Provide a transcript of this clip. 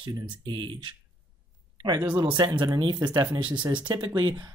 Student's age. All right, there's a little sentence underneath this definition that says, typically,